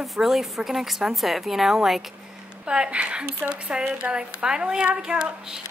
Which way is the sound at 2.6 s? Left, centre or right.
Centre.